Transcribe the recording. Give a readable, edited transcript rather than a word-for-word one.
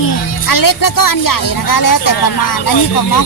อันเล็กแล้วก็อันใหญ่นะคะ แล้วแต่ประมาณ อันนี้ของน้อง